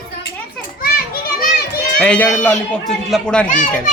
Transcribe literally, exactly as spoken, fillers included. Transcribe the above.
ह्याच्याकडे लॉलीपॉपचं तिथला पुढं आणखी काय.